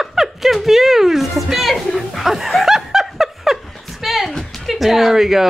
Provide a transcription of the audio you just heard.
I'm confused. Spin. Spin. Good job. There we go.